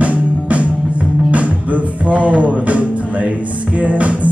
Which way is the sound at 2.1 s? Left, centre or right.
Right.